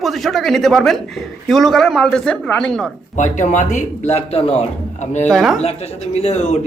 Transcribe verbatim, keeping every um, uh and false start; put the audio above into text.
পঁচিশশো টাকায় নিতে পারবেন ইউলো কালার মাল্টেসের রানিং নর। হোয়াইটটা মাদি, ব্ল্যাকটা নর। আপনি তাই না? ব্ল্যাকটার সাথে মিলে।